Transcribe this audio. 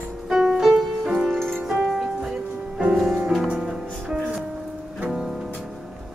(no speech)